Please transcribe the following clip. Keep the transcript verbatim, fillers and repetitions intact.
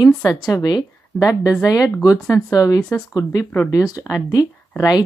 In such a way that desired goods and services could be produced at the right.